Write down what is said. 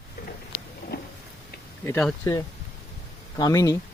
এটা হচ্ছে কামিনী।